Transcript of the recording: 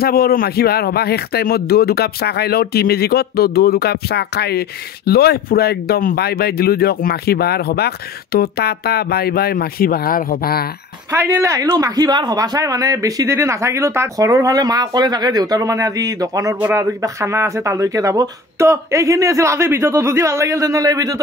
চাব আৰু মাখি বাহাৰ সভা শেষ টাইমত দুয়ো দুকাপ চাহ খাই লওঁ টি মেজিকত। তো দুয়ো দুকাপ চাহ খাই লৈ পূৰা একদম বাই বাই দিলোঁ দিয়ক মাখি বাহাৰ সভাক। তো tata bye bye মাখি বাহাৰ সভা। ফাইনেলি আহিলোঁ মাখি বাহাৰ সভা চাই, মানে বেছি দেৰি নাথাকিলোঁ তাত। ঘৰৰ ফালে মা অকলে থাকে, দেউতাৰো মানে আজি দোকানৰ পৰা আৰু কিবা খানা আছে, তালৈকে যাব। তো এইখিনি আছিল আজি ভিডিঅ'টো। যদি ভাল লাগিল তেনেহ'লে এই ভিডিঅ'টো।